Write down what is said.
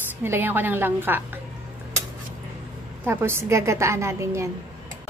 Nilagyan ko ng langka. Tapos, gagataan natin yan.